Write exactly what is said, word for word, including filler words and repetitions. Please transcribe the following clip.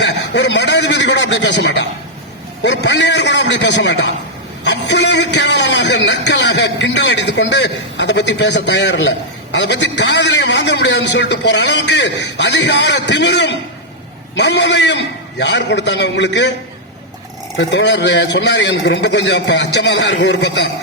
ஒரு மடாதிபதி கூட அப்படி பேச மாட்டான், ஒரு பண்ணையார் கூட அப்படி பேச மாட்டான். அவ்வளவு கேவலமாக நக்கலாக கிண்டல் அடித்துக் கொண்டு அதை பத்தி பேச தயார் இல்லை, அதை பத்தி காதுலயே வாங்க முடியாதுன்னு சொல்லிட்டு போற அளவுக்கு அதிகார திமிரும் மமதையும் யார் கொடுத்தாங்க உங்களுக்கு? இப்ப தோழர் சொன்னாரு, எனக்கு ரொம்ப கொஞ்சம் அச்சமா தான் இருக்கு ஒரு பக்கம்.